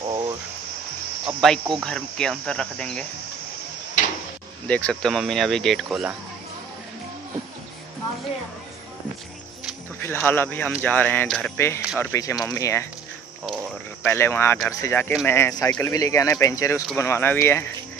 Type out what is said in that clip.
और अब बाइक को घर के अंदर रख देंगे। देख सकते हो मम्मी ने अभी गेट खोला। तो फिलहाल अभी हम जा रहे हैं घर पे और पीछे मम्मी है। और पहले वहाँ घर से जाके मैं साइकिल भी लेके आना है, पंचर है उसको बनवाना भी है।